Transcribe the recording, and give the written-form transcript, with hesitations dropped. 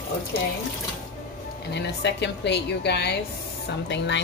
Okay. And in a second plate, you guys, something nice.